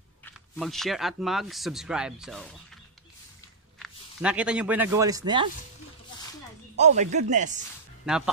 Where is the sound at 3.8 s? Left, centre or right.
Centre.